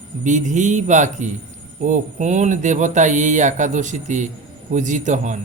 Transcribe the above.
বিধিই বা কী ও কোন দেবতা এই একাদশীতে পূজিত হন?